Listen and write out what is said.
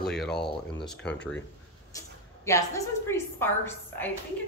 At all in this country. Yeah, so this one's pretty sparse. I think